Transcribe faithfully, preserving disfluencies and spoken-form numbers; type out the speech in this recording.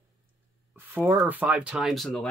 Four or five times in the